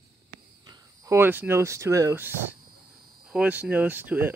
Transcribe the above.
Horse nose trails. Horse nose trails.